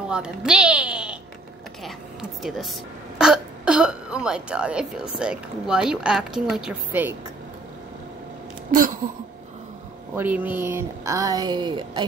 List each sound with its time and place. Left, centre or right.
0.1 s speech: centre
2.4 s speech: centre
10.1 s speech: centre